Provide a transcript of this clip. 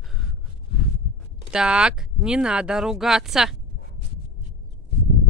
Так, не надо ругаться.